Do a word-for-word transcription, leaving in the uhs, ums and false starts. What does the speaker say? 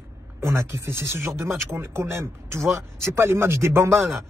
On a kiffé. C'est ce genre de match qu'on qu'on aime. Tu vois, c'est pas les matchs des bambins là.